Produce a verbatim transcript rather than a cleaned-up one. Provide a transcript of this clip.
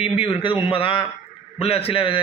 இருக்கிறது உண்மைதான். உள்ள சில.